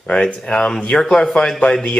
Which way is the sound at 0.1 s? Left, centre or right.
Left.